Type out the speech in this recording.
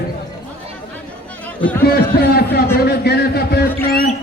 उत्कृष्ट असा बोनस घेण्याचा प्रयत्न.